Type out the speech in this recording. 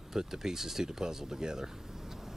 Put the pieces to the puzzle together.